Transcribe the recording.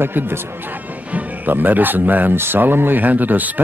Visit. The medicine man solemnly handed a